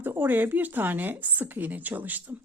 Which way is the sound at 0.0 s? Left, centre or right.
Right.